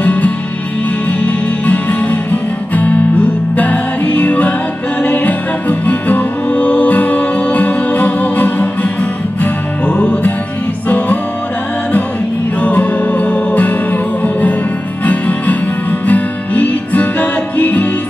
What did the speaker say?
二人別れた時と同じ空の色、いつか気